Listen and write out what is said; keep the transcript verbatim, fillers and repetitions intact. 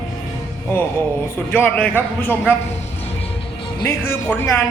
โอ้โห สุดยอดเลยครับคุณผู้ชมครับ นี่คือผลงาน